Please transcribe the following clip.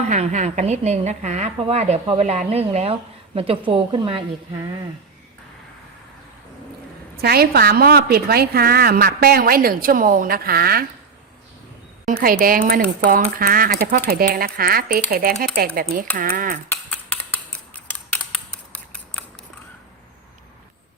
ห่างๆกันนิดนึงนะคะ เพราะว่าเดี๋ยวพอเวลานึ่งแล้ว มันจะฟูขึ้นมาอีกค่ะ ใช้ฝาหม้อปิดไว้ค่ะ หมักแป้งไว้1 ชั่วโมงนะคะ ไข่แดงมา1 ฟองค่ะอาจจะเพาะไข่แดงนะคะ ตีไข่แดงให้แตกแบบนี้ค่ะ